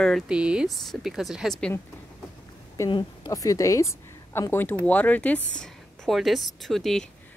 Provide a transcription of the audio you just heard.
This because it has been a few days. I'm going to water this, pour this to the